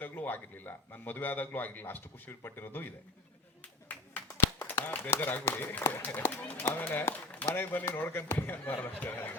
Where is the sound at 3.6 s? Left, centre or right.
Centre.